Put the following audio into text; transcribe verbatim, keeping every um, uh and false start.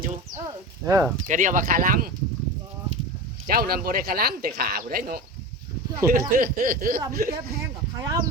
อยู่ เออ เออ ก็เรียกว่าคาลัม เจ้านำบ่ได้คาลัมแต่ขาผู้ใดเนาะ เพื่อมันเจ็บแห้งกับขยำ